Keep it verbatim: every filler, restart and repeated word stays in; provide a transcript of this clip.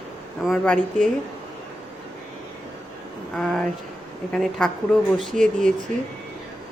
আমার বাড়িতে। আর এখানে ঠাকুরও বসিয়ে দিয়েছি।